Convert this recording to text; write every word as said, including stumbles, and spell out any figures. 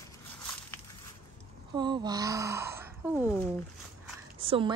Oh wow. Oh, so.